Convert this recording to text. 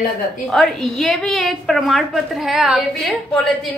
और ये भी एक प्रमाण पत्र है आपके। पॉलीथीन।